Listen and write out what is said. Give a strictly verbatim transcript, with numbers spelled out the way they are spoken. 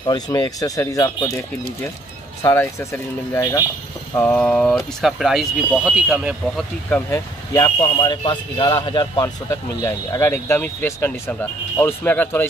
और इसमें एक्सेसरीज आपको देख ही लीजिए, सारा एक्सेसरीज मिल जाएगा। और इसका प्राइस भी बहुत ही कम है, बहुत ही कम है। ये आपको हमारे पास ग्यारह हज़ार पाँच सौ तक मिल जाएंगे अगर एकदम ही फ्रेश कंडीशन रहा। और उसमें अगर थोड़ा।